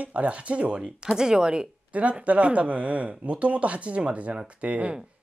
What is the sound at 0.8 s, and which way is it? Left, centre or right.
Speech, centre.